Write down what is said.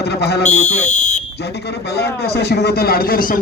मात्र पाहायला मिळतोय, ज्या ठिकाणी बलाढ्य असा श्रीदत्त लाडघर संघ.